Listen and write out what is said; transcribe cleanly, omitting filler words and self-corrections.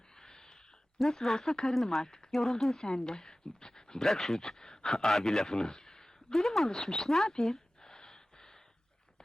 Nasıl olsa karınım artık, yoruldun sen de. Bırak şu abi lafını. Dilim alışmış, ne yapayım?